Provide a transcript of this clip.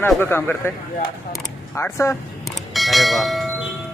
आपका काम करते हैं? 8 साल। अरे वाह।